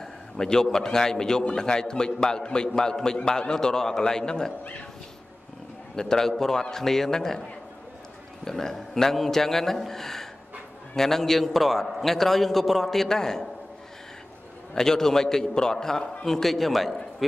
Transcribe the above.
មួយយប់មួយថ្ងៃ មួយយប់មួយថ្ងៃ ថ្មិចបើក ថ្មិចបើក ថ្មិចបើកហ្នឹង ទៅរកកន្លែងហ្នឹងត្រូវព្រាត់គ្នាហ្នឹងណា ហ្នឹងអញ្ចឹងណា។ ថ្ងៃហ្នឹងយើងព្រាត់ ថ្ងៃក្រោយយើងក៏ព្រាត់ទៀតដែរ។ អាយកធ្វើម៉េចកិច្ចព្រាត់ ថាកិច្ចធ្វើម៉េច? វា